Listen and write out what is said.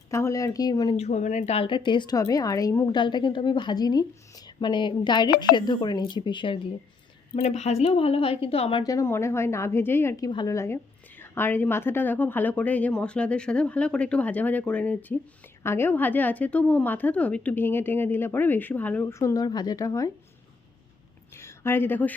তাহলে আর কি মানে ডালটা টেস্ট হবে। আর এই মুগ ডালটা কিন্তু আমি ভাজিনি, মানে ডাইরেক্ট সেদ্ধ করে নিয়েছি প্রেশার দিয়ে। মানে ভাজলেও ভালো হয়, কিন্তু আমার যেন মনে হয় না ভেজেই আর কি ভালো লাগে। আর এই যে মাথাটা দেখো ভালো করে এই যে মশলাদের সাথে ভালো করে একটু ভাজা ভাজা করে নিচ্ছি। আগেও ভাজা আছে, তবুও মাথা তো একটু ভেঙে টেঙে দিলে পরে বেশি ভালো সুন্দর ভাজাটা হয়। আর এই যে দেখো।